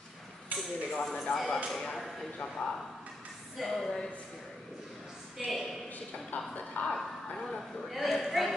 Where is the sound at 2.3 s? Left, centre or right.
Centre.